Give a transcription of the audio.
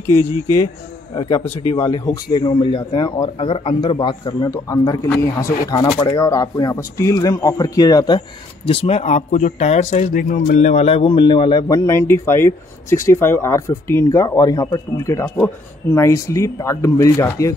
kg के capacity वाले hooks देखने को मिल जाते हैं। और अगर अंदर बात कर लें तो अंदर के लिए यहाँ से उठाना पड़ेगा और आपको यहाँ पर steel rim offer किया जाता है, जिसमें आपको जो टायर साइज़ देखने को मिलने वाला है वो मिलने वाला है 195 65 R15 का। और यहाँ पर टूल किट आपको नाइसली पैक्ड मिल जाती है।